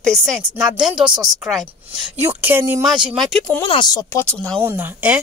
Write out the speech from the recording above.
Percent na dem don subscribe. You can imagine, my people, una support una own na, eh?